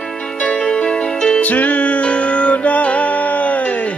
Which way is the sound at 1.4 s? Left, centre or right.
Left.